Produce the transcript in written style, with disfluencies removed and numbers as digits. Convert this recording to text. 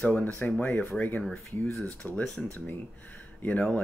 So in the same way, if Rheagan refuses to listen to me, you know,